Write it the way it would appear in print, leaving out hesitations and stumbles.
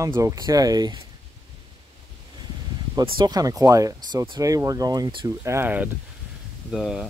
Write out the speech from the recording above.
Sounds okay, but still kind of quiet. So today we're going to add the